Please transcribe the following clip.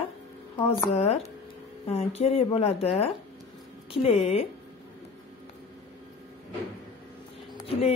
Hozir kerak bo'ladi kley.